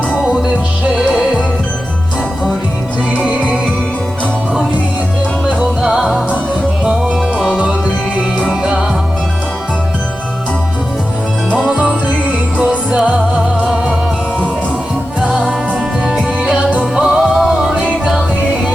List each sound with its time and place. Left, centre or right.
5.8 s music: centre
7.3 s music: centre
8.4 s music: centre
11.5 s music: centre
15.3 s music: centre
16.9 s music: centre